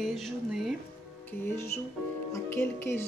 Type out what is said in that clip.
Queijo, né? Queijo, aquele queijo.